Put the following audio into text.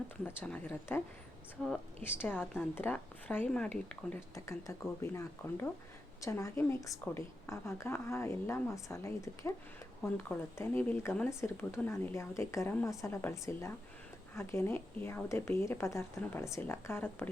ತುಂಬ ಚೆನ್ನಾಗಿರುತ್ತೆ. ಸೊ ಇಷ್ಟೇ ಆದ ನಂತರ ಫ್ರೈ ಮಾಡಿ ಇಟ್ಕೊಂಡಿರ್ತಕ್ಕಂಥ ಗೋಬಿನ ಹಾಕ್ಕೊಂಡು ಚೆನ್ನಾಗಿ ಮಿಕ್ಸ್ ಕೊಡಿ. ಆವಾಗ ಆ ಎಲ್ಲ ಮಸಾಲೆ ಇದಕ್ಕೆ ಹೊಂದ್ಕೊಳ್ಳುತ್ತೆ. ನೀವು ಇಲ್ಲಿ ಗಮನಿಸಿರ್ಬೋದು, ನಾನಿಲ್ಲಿ ಯಾವುದೇ ಗರಂ ಮಸಾಲ ಬಳಸಿಲ್ಲ, ಹಾಗೆಯೇ ಯಾವುದೇ ಬೇರೆ ಪದಾರ್ಥನೂ ಬಳಸಿಲ್ಲ. ಖಾರದ ಪುಡಿ.